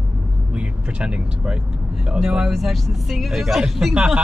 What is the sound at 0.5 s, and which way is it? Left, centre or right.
Speech, right.